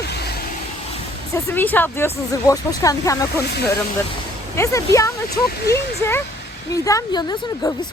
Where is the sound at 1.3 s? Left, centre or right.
Centre.